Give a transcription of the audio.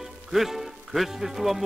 Kys, kys, hvis du har.